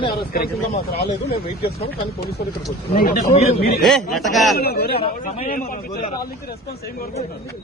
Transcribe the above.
Response ఇంకా మాకు రాలేదు. మేము వెయిట్ చేస్తున్నాం. కానీ పోలీసు వాళ్ళు ఇక్కడికి వచ్చారు. ఏ నెట్టగా.